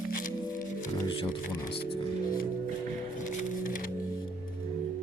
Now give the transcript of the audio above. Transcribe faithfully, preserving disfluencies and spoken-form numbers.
Rozdział dwunasty.